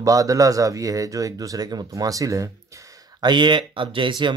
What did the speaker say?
मुतबादला ज़ाविये है जो एक दूसरे के मुतमासिल हैं। आइए अब जैसे हम।